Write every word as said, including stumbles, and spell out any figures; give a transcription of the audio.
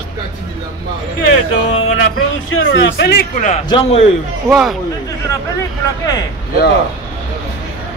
¿Qué es esto? ¿Una producción? ¿Una película? Django. Esto es una película, ¿qué? Ya.